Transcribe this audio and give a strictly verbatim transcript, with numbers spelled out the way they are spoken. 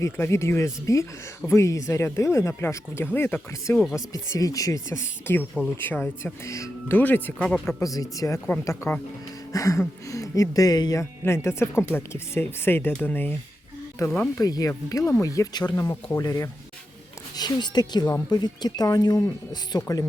Світла від U S B, ви її зарядили, на пляшку вдягли, і так красиво у вас підсвічується стіл, виходить. Дуже цікава пропозиція. Як вам така ідея? Гляньте, це в комплекті все, все йде до неї. Лампи є в білому, є в чорному кольорі. Ще ось такі лампи від Titanium з цоколем.